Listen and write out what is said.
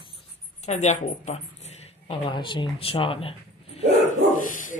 Cadê a roupa? Olha lá, gente, olha.